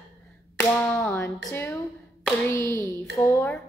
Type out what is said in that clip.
1, 2, 3, 4.